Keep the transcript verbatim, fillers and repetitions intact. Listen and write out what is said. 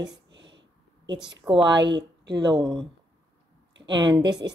It's quite long. And this is